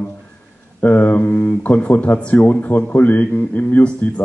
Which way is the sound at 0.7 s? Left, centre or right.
Left.